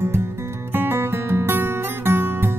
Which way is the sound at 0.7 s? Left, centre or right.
Right.